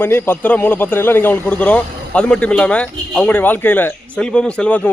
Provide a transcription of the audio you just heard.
பண்ணி பத்திரம் மூல பத்திரம் எல்லாம் நீங்கள் அவங்களுக்கு கொடுக்குறோம். அது மட்டும் இல்லாமல் அவங்களுடைய வாழ்க்கையில் செல்வமும் செல்வாக்கும்.